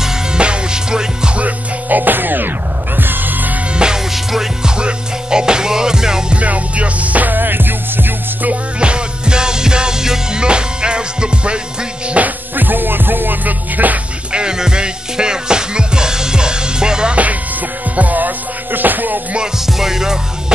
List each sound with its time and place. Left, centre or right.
0.4 s music: right
1.9 s music: right
3.7 s music: right
4.1 s music: centre
4.7 s music: right
6.3 s music: right
8.7 s music: right
10.4 s music: right
12.2 s music: right
12.5 s music: right
14.3 s music: centre
17.9 s music: right
19.6 s music: centre